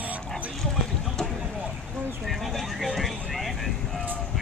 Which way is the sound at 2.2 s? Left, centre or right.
Centre.